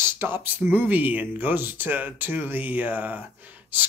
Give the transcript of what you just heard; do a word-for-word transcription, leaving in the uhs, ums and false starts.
Stops the movie and goes to, to the uh,